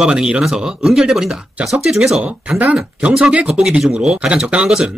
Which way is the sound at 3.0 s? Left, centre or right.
Centre.